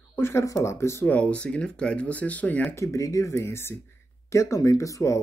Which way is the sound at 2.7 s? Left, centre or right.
Left.